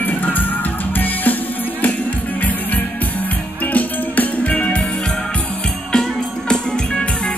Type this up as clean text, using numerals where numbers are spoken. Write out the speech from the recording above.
(no speech)